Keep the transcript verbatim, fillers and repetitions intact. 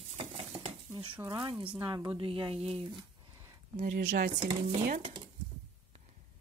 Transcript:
Мишура, не знаю, буду я ею наряжать или нет.